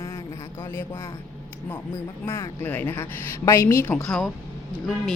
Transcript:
ากนะคะ ก็เรียกว่าเหมาะมือมาก ๆ เลยนะคะ ใบมีดของเขารุ่นนี้